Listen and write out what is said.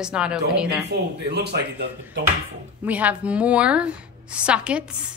It's not open either. Don't be fooled. It looks like it does, but don't be fooled. We have more sockets.